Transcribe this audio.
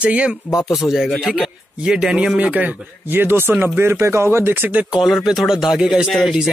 चाहिए वापस हो जाएगा, ठीक है। ये डेनियम में का ये 290 रुपए का होगा। देख सकते हैं कॉलर पे थोड़ा धागे का इस तरह डिजाइन।